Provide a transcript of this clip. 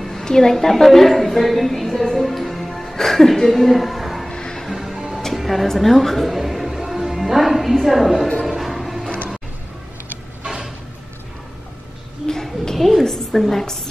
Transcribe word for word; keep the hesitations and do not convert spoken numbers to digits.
Do you like that, Bubby? Take that as a no. Okay, this is the next